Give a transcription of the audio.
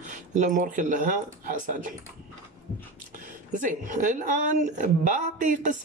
الأمور كلها عسل. زين، الآن باقي قسم.